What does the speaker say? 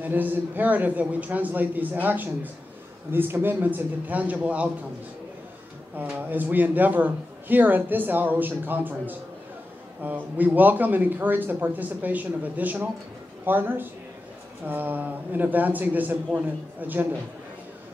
And it is imperative that we translate these actions and these commitments into tangible outcomes as we endeavor here at this Our Ocean Conference. We welcome and encourage the participation of additional partners in advancing this important agenda.